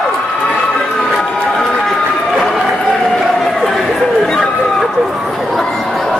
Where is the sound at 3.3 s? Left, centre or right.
Centre.